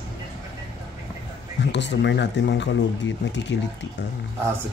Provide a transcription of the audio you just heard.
Ang customer natin, mga kalugit, nakikilitian. Ah, sige.